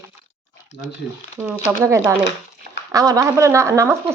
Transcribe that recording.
সব জায়গায় দানে। আমার বাসায় বলে নামাজ।